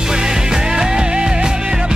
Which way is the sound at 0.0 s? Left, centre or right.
Right.